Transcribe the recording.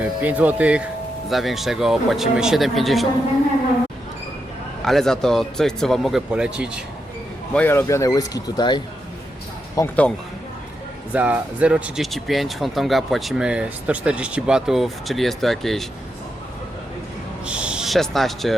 5 zł, za większego płacimy 7,50. Ale za to coś, co Wam mogę polecić. Moje ulubione whisky tutaj. Hong Tong. Za 0,35 Hongtonga płacimy 140 batów, czyli jest to jakieś 16.